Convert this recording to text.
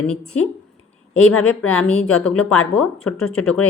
নিচ্ছি। এইভাবে আমি যতগুলো পারবো ছোট্ট ছোটো করে।